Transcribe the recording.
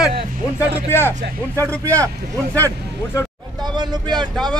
59 रुपया, 59 रुपया, 59, 59, 57 रुपया, 58।